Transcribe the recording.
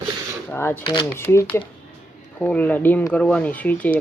તો આ છે એની સ્વિચ, ફૂલ ડીમ કરવાની સ્વિચ.